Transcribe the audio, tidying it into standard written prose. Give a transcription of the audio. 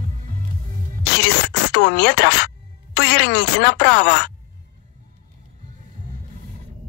Через 100 метров поверните направо.